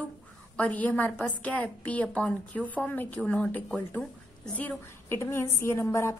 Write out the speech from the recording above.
और ये हमारे पास क्या है, P upon Q form में, Q not equal to 0। It means ये नंबर आप।